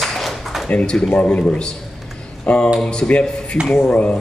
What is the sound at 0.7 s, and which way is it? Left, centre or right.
Speech, left.